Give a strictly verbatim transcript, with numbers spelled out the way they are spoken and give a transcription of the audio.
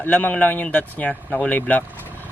Lamang lang yung dots niya na kulay black.